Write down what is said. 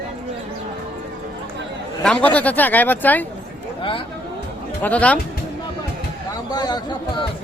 দাম কত চাচা গায়ে বাচ্চায়? কত দাম?